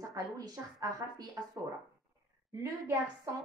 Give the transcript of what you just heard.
انتقلوا لشخص آخر في الصورة. Le garçon.